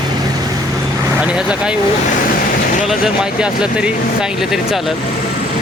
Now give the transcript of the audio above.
आणि ह्याचा काही कुणाला जर माहिती असलं तरी सांगितलं तरी चालेल.